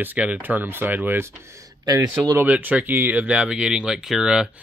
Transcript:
Just got to turn them sideways. And it's a little bit tricky of navigating like Cura.